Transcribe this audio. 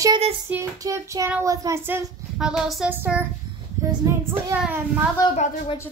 Share this YouTube channel with my little sister, whose name's Leah, and my little brother, which is